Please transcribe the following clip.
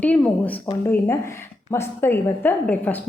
ಮುಗಿಸ್ಕೊಂಡು ಇನ್ನು ಮಸ್ತ್ ಇವತ್ತು ಬ್ರೇಕ್ಫಾಸ್ಟ್.